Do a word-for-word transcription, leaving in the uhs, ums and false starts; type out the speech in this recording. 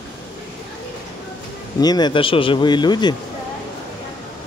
Нина, это что, живые люди?